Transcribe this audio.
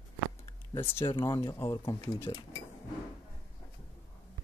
Let's turn on our computer.